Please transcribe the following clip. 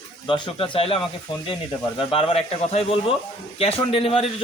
দর্শকরা চাইলে আমাকে ফোন দিয়ে নিতে পারবে। আর বারবার একটা কথাই বলবো, ক্যাশ অন ডেলিভারির।